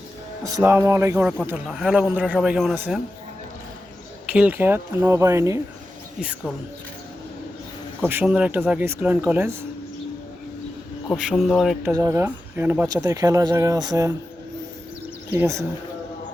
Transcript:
আসসালামু আলাইকুম রহমতুল্লাহ। হ্যালো বন্ধুরা, সবাই কেমন আছেন? খিলক্ষেত নৌবাহিনীর স্কুল, খুব সুন্দর একটা জায়গা, school and college, খুব সুন্দর একটা জায়গা। এখানে বাচ্চাদের খেলার জায়গা আছে, ঠিক আছে।